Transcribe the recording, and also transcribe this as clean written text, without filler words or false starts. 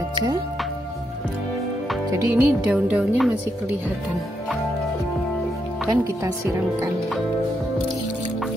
Aja. Jadi ini daun-daunnya masih kelihatan dan kita siramkan.